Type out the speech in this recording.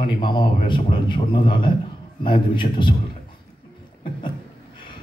நீ மாமாவை பேசக்கூடாதுன்னு சொன்னதால் நான் இந்த விஷயத்தை சொல்கிறேன்.